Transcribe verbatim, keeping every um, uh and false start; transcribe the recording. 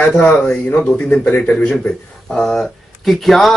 था you know दो तीन दिन पहले टेलीविजन पे आ, कि क्या।